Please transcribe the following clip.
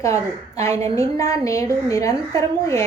కాదు, ఆయన నిన్న నేడు నిరంతరము.